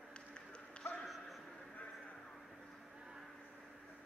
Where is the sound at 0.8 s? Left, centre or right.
Left.